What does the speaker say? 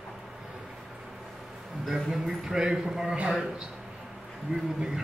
And that when we pray from our hearts, we will be